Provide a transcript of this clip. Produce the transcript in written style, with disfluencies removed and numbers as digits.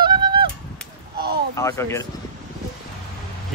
Oh, I'll go get it.